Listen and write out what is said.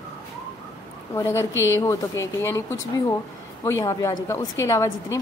और अगर के हो तो के के, यानी कुछ भी हो वो यहाँ पे आ जाएगा। उसके अलावा जितनी।